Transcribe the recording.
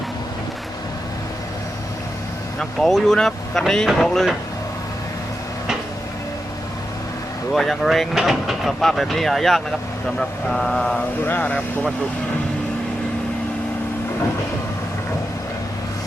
ยังเก๋าอยู่นะครับคันนี้บอกเลย ถือว่ายังแรงนะครับสภาพแบบนี้หายากนะครับสำหรับ รุ่นห้านะครับโคมัตสุ